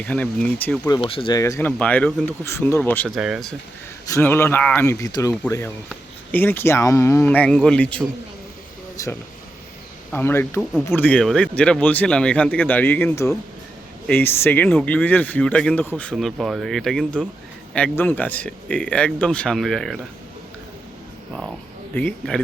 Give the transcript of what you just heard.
এখানে নিচে উপরে বসার জায়গা আছে, এখানে বাইরেও কিন্তু খুব সুন্দর বসার জায়গা আছে। শুনে বললো না আমি ভিতরে উপরে যাবো। এখানে কি আম, ম্যাঙ্গো, লিচু। চলো আমরা একটু উপর দিকে যাবো। তাই যেটা বলছিলাম, এখান থেকে দাঁড়িয়ে কিন্তু এই সেকেন্ড হুগলি ব্রিজের ভিউটা কিন্তু খুব সুন্দর পাওয়া যায়। এটা কিন্তু একদম কাছে, এই একদম সামনে জায়গাটা। ওয়াও, দেখি গাড়ি।